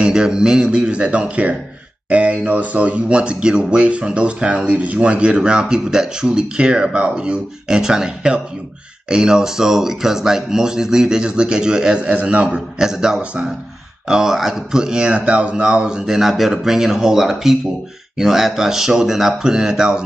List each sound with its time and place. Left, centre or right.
0.0 s speech: centre
16.2 s speech: centre